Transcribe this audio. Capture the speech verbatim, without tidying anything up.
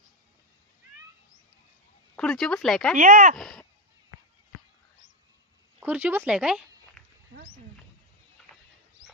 खुर्ची बसलाय काय? ये. खुर्ची बसलाय काय?